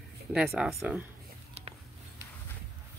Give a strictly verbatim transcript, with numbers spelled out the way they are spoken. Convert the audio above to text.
That's awesome.